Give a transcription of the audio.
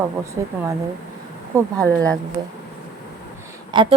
অবশ্যই তোমাদের খুব ভালো লাগবে। এত।